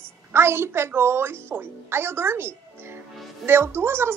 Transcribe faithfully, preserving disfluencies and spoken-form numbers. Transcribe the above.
Aí ele pegou e foi. Aí eu dormi. Deu duas horas.